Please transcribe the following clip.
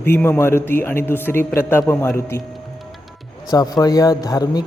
भीम मारुती आणि दुसरी प्रताप मारुती. चाफळ या धार्मिक.